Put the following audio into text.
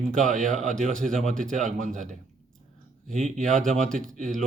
Inca या आदिवासी जमातीचे आगमन झाले. ही या जमाती.